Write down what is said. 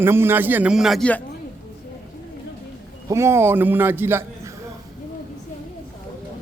နမူနာရှိရနမူနာကြည့်လိုက်ဘုံမောနမူနာကြည့်လိုက်။